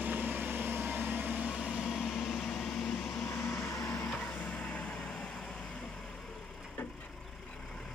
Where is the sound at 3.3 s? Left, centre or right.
Left.